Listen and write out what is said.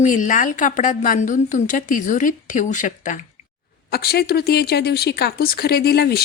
तुम्ही लाल कापडात बांधून तुमच्या तिजोरीत ठेवू शकता. अक्षय तृतीयेच्या दिवशी कापूस खरेदीला.